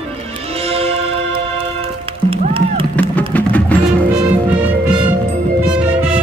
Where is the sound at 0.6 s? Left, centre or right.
Right.